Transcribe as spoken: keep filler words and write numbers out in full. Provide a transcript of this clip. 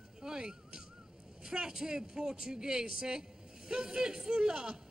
Oi. Prato Portuguese. Que faites-vous là?